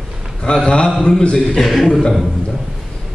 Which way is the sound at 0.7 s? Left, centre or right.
Left.